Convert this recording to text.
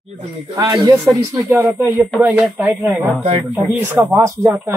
हाँ ये सर इसमें क्या रहता है, ये पूरा एयर टाइट रहेगा तभी इसका वाष्प जाता है।